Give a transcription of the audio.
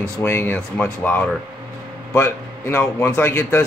swing, and it's much louder. But, you know, once I get this